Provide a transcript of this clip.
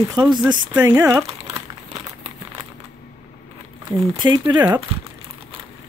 Close this thing up and tape it up.